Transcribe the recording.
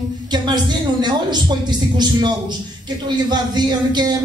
Και μας δίνουν όλους τους πολιτιστικούς συλλόγους και των Λιβαδίων και